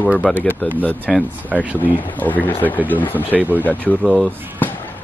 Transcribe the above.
We're about to get the tents actually over here so I could give them some shade, but we got churros.